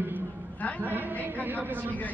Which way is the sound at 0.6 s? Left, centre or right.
Left.